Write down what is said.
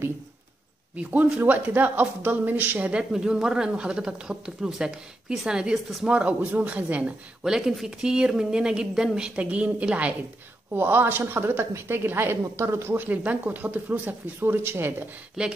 بيكون في الوقت ده أفضل من الشهادات مليون مرة انه حضرتك تحط فلوسك في صناديق استثمار أو اذون خزانة. ولكن في كتير مننا جدا محتاجين العائد. هو عشان حضرتك محتاج العائد مضطر تروح للبنك وتحط فلوسك في صورة شهادة، لكن.